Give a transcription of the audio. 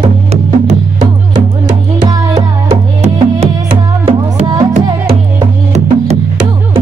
तू क्यों नहीं लाया रे समोसा चटनी, तू।